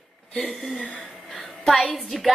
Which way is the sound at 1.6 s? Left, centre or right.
Centre.